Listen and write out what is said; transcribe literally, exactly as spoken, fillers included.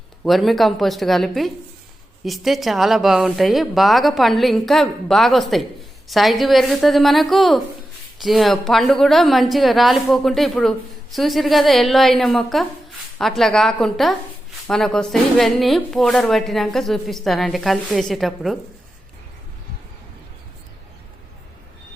వర్మి compost కలిపి ఇస్తే చాలా బాగుంటాయి. బాగా పండ్లు ఇంకా బాగా వస్తాయి, సైజు పెరుగుతుంది మనకు, పండు కూడా మంచిగా రాలిపోకుంటే. ఇప్పుడు చూసిరు కదా ఎల్లో అయిన మొక్క, అట్లా కాకుండా మనకు వస్తాయి. ఇవన్నీ పౌడర్ పట్టినాక చూపిస్తానండి కలిపేసేటప్పుడు.